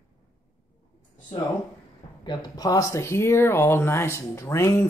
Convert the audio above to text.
So, got the pasta here, all nice and drained.